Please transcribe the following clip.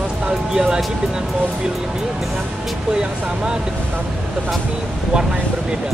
Nostalgia lagi dengan mobil ini dengan tipe yang sama tetapi warna yang berbeda.